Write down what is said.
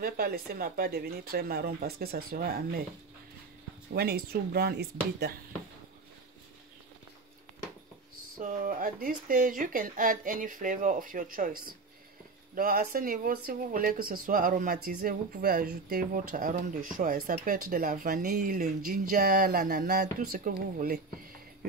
Ne vais pas laisser ma pâte devenir très marron parce que ça sera amer. When it's too brown, it's bitter. So at this stage, you can add any flavor of your choice. Donc à ce niveau, si vous voulez que ce soit aromatisé, vous pouvez ajouter votre arôme de choix. Et ça peut être de la vanille, le ginger, l'ananas, tout ce que vous voulez.